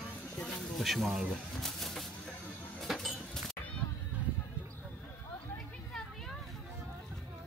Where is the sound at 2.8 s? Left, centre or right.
Centre.